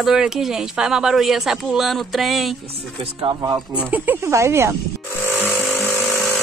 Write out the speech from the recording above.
Aqui, gente, faz uma barulheira, sai pulando o trem. Com esse cavalo pulando. Vai vendo.